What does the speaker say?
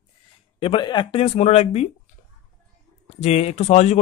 এবার একটা জিনিস মনে রাখবি যে একটু সহজেই।